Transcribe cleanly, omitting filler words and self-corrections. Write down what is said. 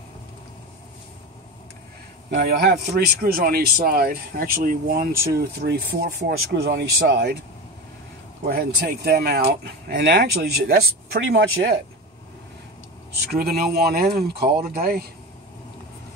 Now you'll have three screws on each side. Actually, 1, 2, 3, 4, 4 screws on each side. Go ahead and take them out. And actually, that's pretty much it. Screw the new one in and call it a day.